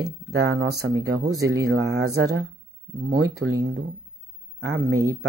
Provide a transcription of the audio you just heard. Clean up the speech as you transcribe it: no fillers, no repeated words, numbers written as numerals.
Da nossa amiga Roseli Lázara, muito lindo, amei.